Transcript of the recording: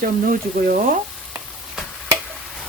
좀 넣어주고요.